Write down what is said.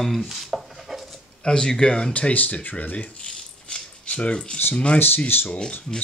as you go and taste it, really. So some nice sea salt. And